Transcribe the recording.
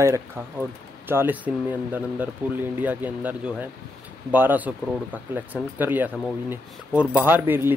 रखा और 40 दिन में अंदर अंदर पूरे इंडिया के अंदर जो है 1200 करोड़ का कलेक्शन कर लिया था मूवी ने। और बाहर भी रिलीज।